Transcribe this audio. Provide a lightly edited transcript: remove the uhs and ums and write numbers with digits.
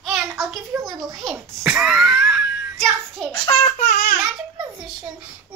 And I'll give you a little hint. Just kidding. Magic Musician.